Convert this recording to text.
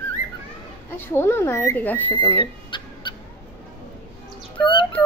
আর শোনো না, এদিকে আসছো তুমি।